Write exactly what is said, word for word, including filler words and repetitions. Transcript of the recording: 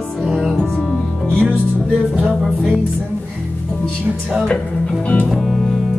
Used to lift up her face and, and she'd tell her.